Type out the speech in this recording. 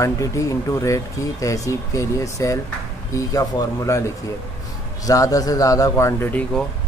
Quantity into rate की तहसीब के लिए सेल ई का फॉर्मूला लिखिए। ज़्यादा से ज़्यादा क्वांटिटी को।